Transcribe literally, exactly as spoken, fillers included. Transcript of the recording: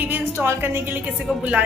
TV install करने के लिए किसी को बुलाया।